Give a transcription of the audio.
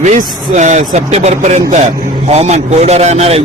20 सप्टेंबरपर्यंत हवामान कोरडं राहणार आहे.